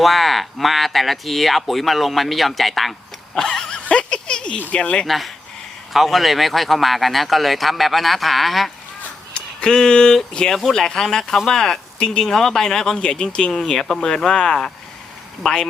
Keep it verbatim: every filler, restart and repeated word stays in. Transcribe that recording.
ว่ามาแต่ละทีเอาปุ๋ยมาลงมันไม่ยอมจ่ายตังค์ อีกกันเลย นะเขาก็เลยไม่ค่อยเข้ามากันนะ ก็เลยทำแบบอนาถาฮะ คือเหียพูดหลายครั้งนะคำว่าจริง ๆคำว่าใบน้อยของเหียจริง ๆ เหียประเมินว่า ใบ